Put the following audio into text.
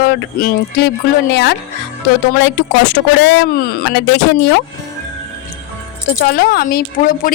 ক্লিপগুলো নেয়ার, তো তোমরা একটু কষ্ট করে মানে দেখে নিও। তো চলো আমি পুরোপুরি।